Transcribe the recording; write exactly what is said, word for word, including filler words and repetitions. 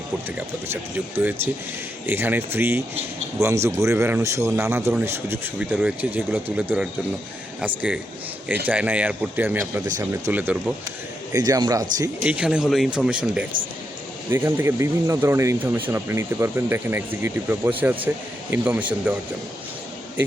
Airport থেকে আপনাদের সাথে যুক্ত হয়েছি। এখানে ফ্রি গুয়াংজু ঘুরে বেড়ানো সহ নানা ধরনের সুযোগ সুবিধা রয়েছে, যেগুলো তুলে ধরার জন্য আজকে এই চায়না এয়ারপোর্টটি আমি আপনাদের সামনে তুলে ধরবো। এই যে আমরা আছি, এইখানে হলো ইনফরমেশন ডেস্ক, যেখান থেকে বিভিন্ন ধরনের ইনফরমেশন আপনি নিতে পারবেন। দেখেন, এক্সিকিউটিভরা বসে আছে ইনফরমেশন দেওয়ার জন্য।